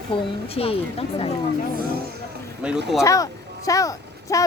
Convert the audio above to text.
ผงชีต้องใส่ ไม่รู้ตัว เช่าเช่าเช่า。